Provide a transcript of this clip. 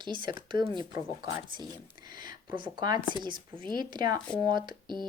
Якісь активні провокації. Провокації з повітря, от, і.